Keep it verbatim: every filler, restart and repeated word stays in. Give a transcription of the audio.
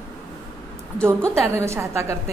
जो उनको तैरने में सहायता करते हैं।